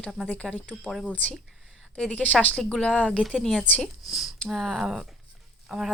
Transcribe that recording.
আপনাদেরকে আরেকটু পরে বলছি। তো এদিকে শাসলিকগুলা গেঁথে নিয়েছি। আমার।